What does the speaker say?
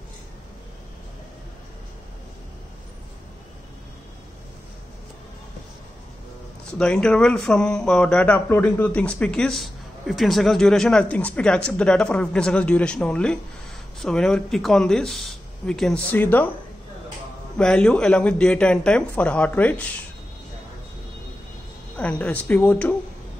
So the interval from data uploading to the ThingSpeak is 15 seconds duration, as ThingSpeak accepts the data for 15 seconds duration only. So whenever we click on this, we can see the value along with data and time for heart rate and SpO2.